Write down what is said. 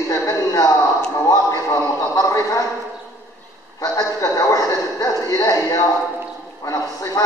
تبنى مواقف متطرفة فأثبت وحدة الذات الإلهية ونفي الصفات.